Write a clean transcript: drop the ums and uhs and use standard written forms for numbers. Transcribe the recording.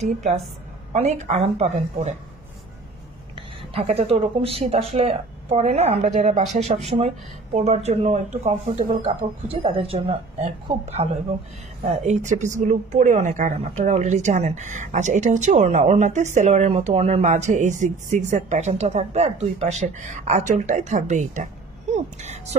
Plus অনেক আরাম পাবেন পরে। ঢাকাতে তো ওরকম শীত আসলে পড়ে না, আমরা যারা বাসায় সবসময় পরবার জন্য একটু কমফোর্টেবল কাপড় খুঁজি তাদের জন্য খুব ভালো। এবং এই থ্রি পিসগুলো পরে অনেক আরাম, আপনারা অলরেডি জানেন। আচ্ছা, এটা হচ্ছে ওড়না। ওড়নাতে সেলোয়ারের মতো ওড়নার মাঝে এই জিগজ্যাগ প্যাটার্নটা থাকবে, আর দুই পাশের আঁচলটাই থাকবে এইটা। সো।